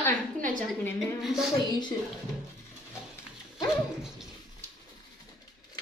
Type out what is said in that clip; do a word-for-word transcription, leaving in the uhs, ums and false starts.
Kuna cha kulemewa. Mpaka iishe.